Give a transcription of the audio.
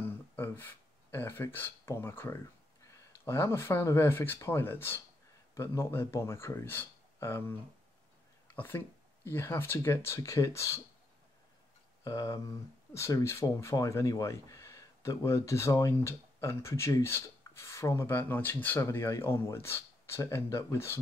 Of Airfix bomber crew. I am a fan of Airfix pilots, but not their bomber crews. I think you have to get to kits Series 4 and 5 anyway, that were designed and produced from about 1978 onwards to end up with some